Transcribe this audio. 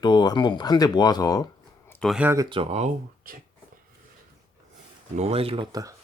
또 한번 한데 모아서 또 해야겠죠. 아우, 책 너무 많이 질렀다.